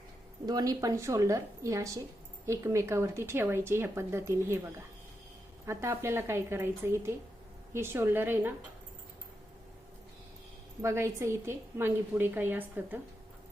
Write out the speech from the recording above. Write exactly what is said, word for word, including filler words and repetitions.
दोन्ही पण शोल्डर हे असे एकमेकावरती ठेवायचे ह्या पद्धतीने. हे बघा, आता आपल्याला काय करायचं, इथे हे शोल्डर आहे ना, बघायचं इथे मागे पुढे काही असतं तर.